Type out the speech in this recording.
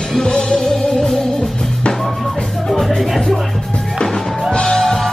Go.